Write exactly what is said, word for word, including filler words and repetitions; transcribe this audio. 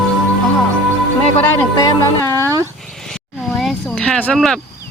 อ้าวแม่ก็ได้หนึ่งแต้มแล้วนะ หนูได้ศูนย์ ค่ะสำหรับ